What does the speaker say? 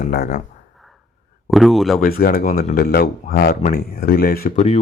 ഉണ്ടാകാം. ഒരു ലവേഴ്സ് കാർഡൊക്കെ വന്നിട്ടുണ്ട്. Love, harmony, relationship, ഒരു.